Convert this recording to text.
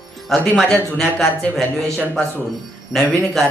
अगदी माझ्या जुन्या कारचे व्हॅल्युएशनपासून नवीन कार.